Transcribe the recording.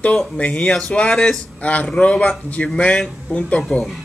mejiasuarez@gmail.com.